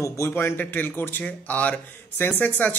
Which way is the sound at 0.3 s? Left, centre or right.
Left.